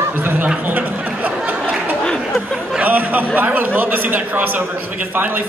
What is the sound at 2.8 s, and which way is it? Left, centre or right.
A man's voice, right.